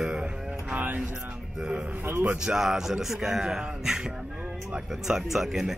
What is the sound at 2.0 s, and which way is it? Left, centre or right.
Speech, right.